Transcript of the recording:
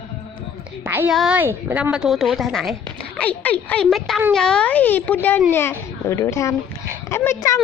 ไปเลยไม่ต้องมาถูถูแต่ไหนไอ้ไม่ต้องเลยพุดเดิ้ลเนี่ยดูทำไอ้ไม่ต้อง